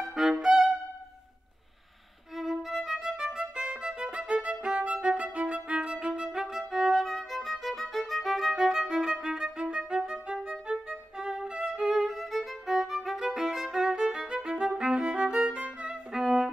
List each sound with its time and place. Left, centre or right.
0.1 s music: centre
2.3 s violin: centre
3.3 s violin: centre
14.8 s music: right
15.9 s violin: centre